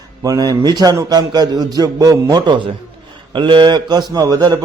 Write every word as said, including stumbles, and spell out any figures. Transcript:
પણ એ મીઠાનું કામકાજ ઉદ્યોગ બહુ મોટો છે, એટલે કચ્છમાં વધારે.